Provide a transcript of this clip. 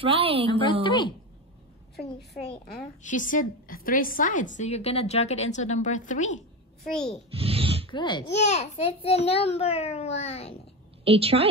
Triangle. Number 3. 3, 3. She said 3 sides, so you're gonna drag it into number 3. 3. Good. Yes, it's the number 1. A triangle.